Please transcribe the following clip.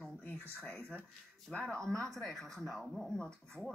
Ingeschreven. Er waren al maatregelen genomen omdat voor.